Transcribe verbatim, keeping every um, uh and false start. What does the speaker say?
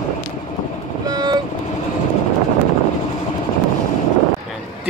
Hello. And